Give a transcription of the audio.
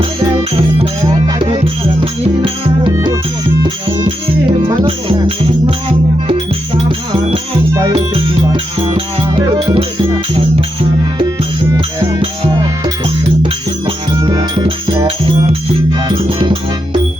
แดงตั้งแต่ต้นเดือนมีนา เดี๋ยวนี้มาเมืองน้อง ตามหาน้องไปจนทั่วอาลา มาเมืองนครพนม